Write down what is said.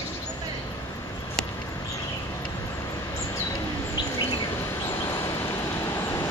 (no speech)